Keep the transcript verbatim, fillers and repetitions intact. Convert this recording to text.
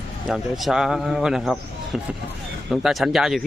ยามเช้าๆนะครับ หลวงตาฉันยาอยู่